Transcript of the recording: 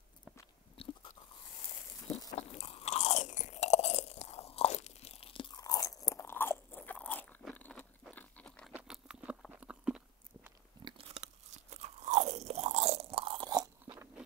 (no speech)